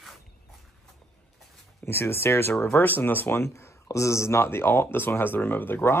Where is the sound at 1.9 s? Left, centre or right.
Left.